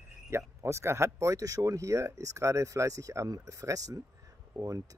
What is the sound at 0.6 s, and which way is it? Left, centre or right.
Speech, right.